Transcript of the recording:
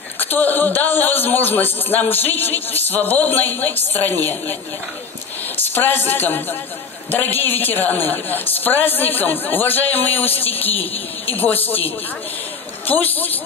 Кто дал возможность нам жить в свободной стране. С праздником, дорогие ветераны! С праздником, уважаемые устяки и гости! Пусть